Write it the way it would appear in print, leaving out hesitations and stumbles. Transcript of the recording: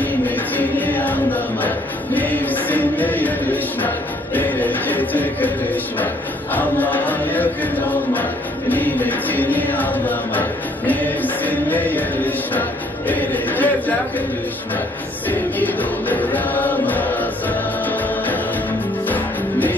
Nimetini anlamak, nefsinle yarışmak, berekete karışmak, Allah'a yakın olmak, nimetini anlamak, nefsinle yarışmak, berekete karışmak, sevgi dolu Ramazan.